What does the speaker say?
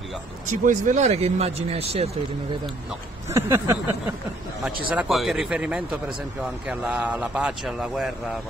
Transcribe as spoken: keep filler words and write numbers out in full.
Ci puoi svelare che immagine hai scelto di Rino Gaetano? No. Ma ci sarà qualche riferimento per esempio anche alla, alla pace, alla guerra?